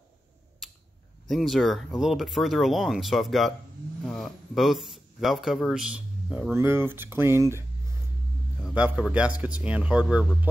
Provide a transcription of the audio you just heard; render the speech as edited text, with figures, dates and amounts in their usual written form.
Things are a little bit further along, so I've got both valve covers removed, cleaned, valve cover gaskets and hardware replaced.